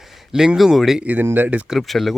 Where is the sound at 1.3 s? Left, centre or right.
Right.